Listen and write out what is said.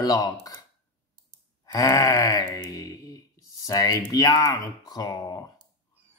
Block. Ehi, sei bianco.